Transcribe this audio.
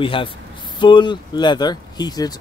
We have full leather heated